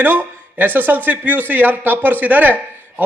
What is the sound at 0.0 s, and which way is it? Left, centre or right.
A man's voice, right.